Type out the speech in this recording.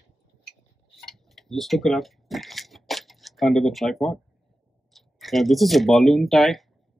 Just hook it up under the tripod. Now this is a balloon tie.